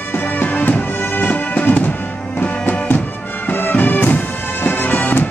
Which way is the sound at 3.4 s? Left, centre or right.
Left.